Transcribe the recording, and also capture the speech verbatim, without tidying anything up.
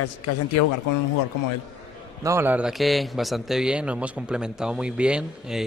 ¿Qué has sentido jugar con un jugador como él? No, la verdad que bastante bien, nos hemos complementado muy bien. Eh,